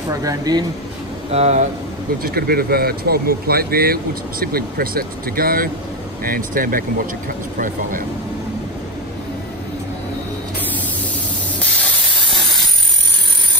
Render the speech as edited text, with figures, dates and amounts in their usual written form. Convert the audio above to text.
Programmed in. We've just got a bit of a 12mm plate there. We'll simply press that to go and stand back and watch it cut this profile out.